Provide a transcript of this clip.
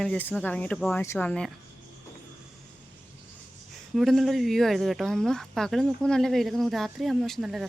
Just ഒന്ന് കറങ്ങിയിട്ട് പോകാൻ വെച്ച് വന്നേ. ഇവിടെ നിന്നുള്ളൊരു വ്യൂ ആയിരുന്നു കേട്ടോ. നമ്മൾ പകൽ നോക്കുമ്പോൾ നല്ല വെയിലൊക്കെ നോക്കും, രാത്രിയാകുമ്പോൾ പക്ഷെ നല്ല.